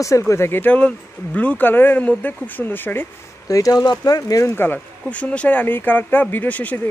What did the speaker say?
Sell করে থাকি। এটা হলো ব্লু কালারের মধ্যে খুব সুন্দর শাড়ি। তো এটা হলো আপনার মেরুন কালার, খুব সুন্দর শাড়ি। আমি এই কালারটা ভিডিও শেষে।